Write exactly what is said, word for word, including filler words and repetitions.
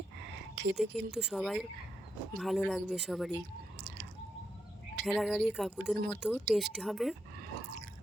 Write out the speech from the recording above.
খেতে কিন্তু সবাই ভালো লাগবে সবারই। ঠেলাগাড়ির কাকুদের মতো টেস্ট হবে।